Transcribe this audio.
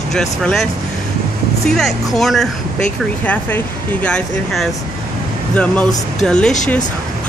Dress for Less. See that corner bakery cafe? You guys, it has the most delicious